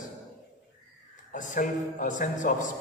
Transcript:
A sense of.